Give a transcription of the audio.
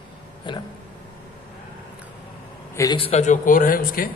है ना। हेलिक्स का जो कोर है उसके।